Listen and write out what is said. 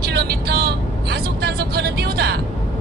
킬로미터 과속 단속하는 디오다.